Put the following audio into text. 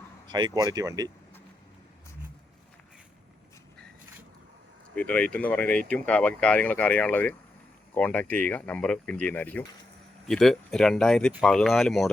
High quality വണ്ടി. ഇതിന്റെ rate എന്ന് പറയുന്ന റേറ്റും ബാക്കി കാര്യങ്ങളൊക്കെ അറിയാനുള്ളവർ കോൺടാക്റ്റ് ചെയ്യുക. നമ്പർ പിൻ ചെയ്യുന്നതായിരിക്കും. ഇത് 2014 മോഡൽ.